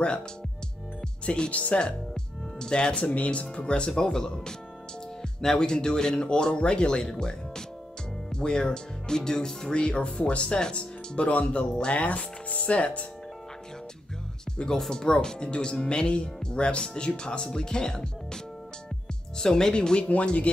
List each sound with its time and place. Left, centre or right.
1.2 s speech: left
1.5 s speech: left
2.6 s speech: left
3.9 s speech: centre
9.8 s speech: left
11.7 s speech: left
12.2 s speech: left
14.8 s speech: centre